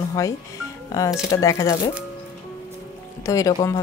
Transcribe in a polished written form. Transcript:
হয় সেটা দেখা যাবে। তো এরকমভাবে।